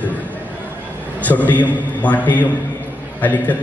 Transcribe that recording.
ചൊട്ടിയും മാട്ടിയും അലിക്കത്ത്.